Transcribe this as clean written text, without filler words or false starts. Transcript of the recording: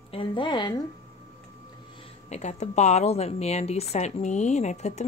And then I got the bottle that Mandee sent me, and I put the